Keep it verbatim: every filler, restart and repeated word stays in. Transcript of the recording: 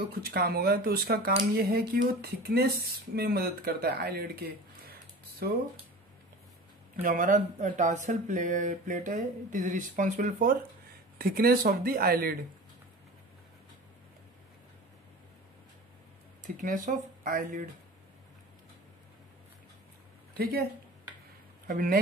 कुछ काम होगा, तो उसका काम ये है कि वो थिकनेस में मदद करता है आईलिड के। सो, जो हमारा टार्सल प्लेट है, it is responsible for thickness of the eyelid, thickness of eyelid. ठीक है, अभी नेक्स्ट।